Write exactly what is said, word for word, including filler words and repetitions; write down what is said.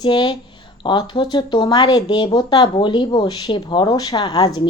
অথচ তোমারে দেবতা বলিব সে ভরসা আজ।